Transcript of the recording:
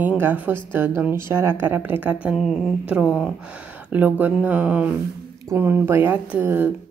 Inga a fost domnișoara care a plecat într-o logodnă cu un băiat.